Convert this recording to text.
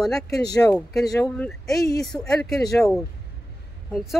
أنا كنجاوب اي سؤال كنجاوب، فهمتوا؟